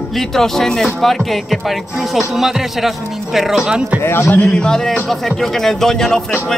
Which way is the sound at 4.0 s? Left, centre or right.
Left.